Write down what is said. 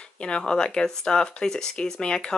You know, all that good stuff. Please excuse me, I